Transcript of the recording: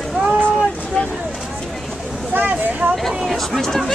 Oh, help me.